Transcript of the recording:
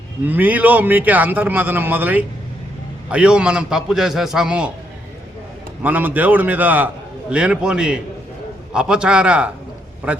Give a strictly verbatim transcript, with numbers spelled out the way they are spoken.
మీలో మీకే అంతర్మదనం మొదలై, అయ్యో మనం తప్పు చేసేసాము, మనము దేవుడి మీద లేనిపోని అపచార.